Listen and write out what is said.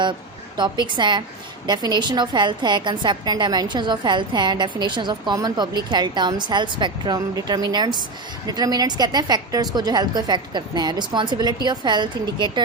Topics हैं, definition of health है, concept and dimensions of health है, definitions of common public health terms, health spectrum, determinants, determinants कहते हैं factors को जो हेल्थ को इफेक्ट करते हैं, responsibility of health, indicator.